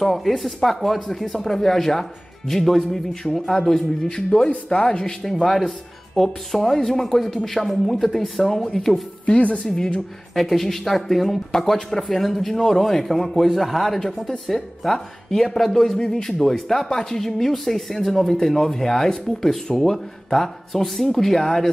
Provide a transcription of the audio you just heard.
Pessoal, esses pacotes aqui são para viajar de 2021 a 2022, tá? A gente tem várias opções e uma coisa que me chamou muita atenção e que eu fiz esse vídeo é que a gente está tendo um pacote para Fernando de Noronha, que é uma coisa rara de acontecer, tá? E é para 2022, tá? A partir de R$ 1.699 por pessoa, tá? São 5 diárias.